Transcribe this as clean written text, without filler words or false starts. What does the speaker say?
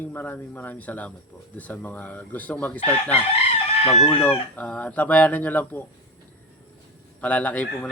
Maraming maraming salamat po doon sa mga gustong mag-start na maghulog. Tabayanan nyo lang po. Palalaki po muna.